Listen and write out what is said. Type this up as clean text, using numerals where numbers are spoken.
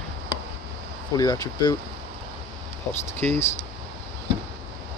Fully electric boot, pops the keys.